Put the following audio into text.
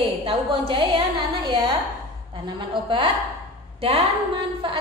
Tahu pohon jahe ya anak-anak ya? Tanaman obat dan manfaat.